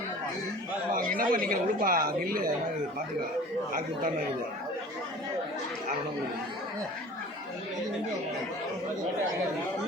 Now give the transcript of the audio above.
என்ன பண்ணிக்கிற? உடுப்பா, நில்லு, என்ன இது பார்த்துக்க. யார் கொடுத்தாலும் இது யார் வேணா கொடுக்கணும்.